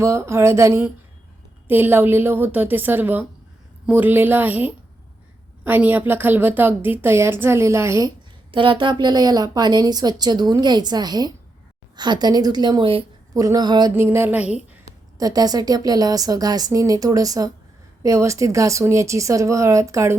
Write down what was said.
व हळद आणि तेल लावलेलं होतं ते सर्व मुरलेलं आहे आणि आपला खलबत्ता अगदी तयार झालेला आहे. तर आता आपल्याला याला पाण्याने स्वच्छ धुवून घ्यायचं आहे. हाताने धुतल्यामुळे पूर्ण हळद निघणार नाही, तर त्यासाठी आपल्याला असं घासणीने थोडंसं व्यवस्थित घासून याची सर्व हळद काढून.